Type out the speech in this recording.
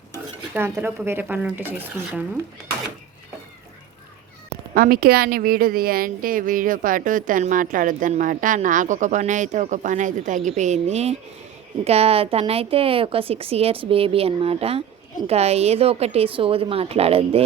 ఇక అంతలోపు వేరే పనులు ఉంటే చేసుకుంటాను. మమ్మీకి కానీ వీడియో తీయంటే వీడియో పాటు తను మాట్లాడొద్దు అనమాట. నాకు ఒక పని అయితే ఒక పని అయితే తగ్గిపోయింది. ఇంకా తనైతే ఒక 6 ఇయర్స్ బేబీ అనమాట. ఇంకా ఏదో ఒకటి సోది మాట్లాడద్ది.